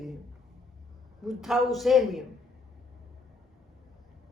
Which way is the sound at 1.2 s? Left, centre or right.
Centre.